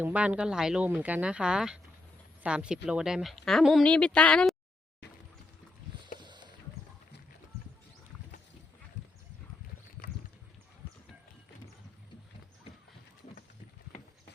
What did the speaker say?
ถึงบ้านก็หลายโลเหมือนกันนะคะ30 โลได้ไหมอ่ะมุมนี้พี่ตานั่น